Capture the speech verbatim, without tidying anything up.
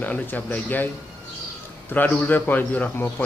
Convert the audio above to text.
Ànd ci Ablaye Ndiaye, w w w point biorahma.